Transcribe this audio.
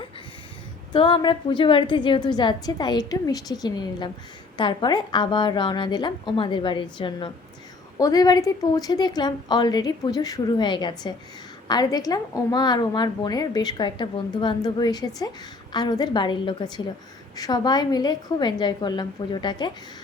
তো আমরা পুজো বাড়িতে যেহেতু যাচ্ছি তাই একটু মিষ্টি কিনে নিলাম। তারপরে আবার রওনা দিলাম ওমাদের বাড়ির জন্য। ওদের বাড়িতে পৌঁছে দেখলাম অলরেডি পুজো শুরু হয়ে গেছে। আর দেখলাম ওমা আর ওমার বোনের বেশ কয়েকটা বন্ধুবান্ধবও এসেছে, আর ওদের বাড়ির লোকও ছিল। সবাই মিলে খুব এনজয় করলাম পুজোটাকে।